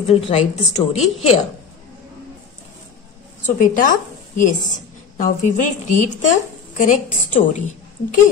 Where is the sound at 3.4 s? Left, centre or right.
Left.